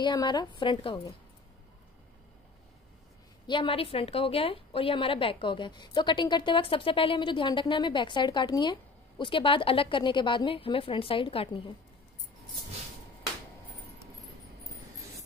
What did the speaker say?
ये हमारा फ्रंट का हो गया, ये हमारी फ्रंट का हो गया है और ये हमारा बैक का हो गया है। तो कटिंग करते वक्त सबसे पहले हमें जो ध्यान रखना है, हमें बैक साइड काटनी है, उसके बाद अलग करने के बाद में हमें फ्रंट साइड काटनी है।